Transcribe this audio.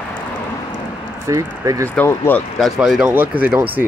See? They just don't look. That's why they don't look, because they don't see